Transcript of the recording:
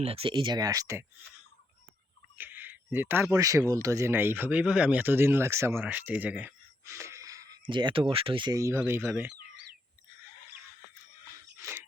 লাগছে এই জায়গায় আসতে। যে তারপরে সে বলতো যে না, এইভাবে এইভাবে আমি এতদিন লাগছে আমার আসতে এই জায়গায়, যে এত কষ্ট হয়েছে এইভাবে এইভাবে।